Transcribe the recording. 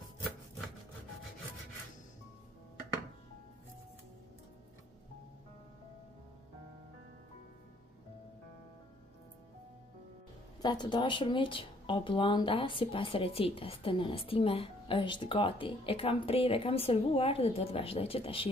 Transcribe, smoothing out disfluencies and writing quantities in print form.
Dhe të dashur miq, oblanda sipas recetës të nënës time është gati. E kam prerë, e kam servuar dhe do të vazhdoj që ta shijoj.